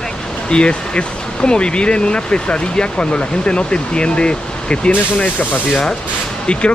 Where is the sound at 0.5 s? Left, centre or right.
Left.